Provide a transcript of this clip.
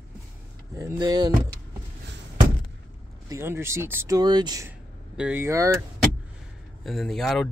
And then the underseat storage, there you are. And then the auto